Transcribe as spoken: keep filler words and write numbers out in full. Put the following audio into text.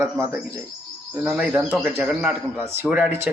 మాతకి జై. నాన్న, ఇదంతా ఒక జగన్నాటకం రా. శివుడు ఆడిచ్చే.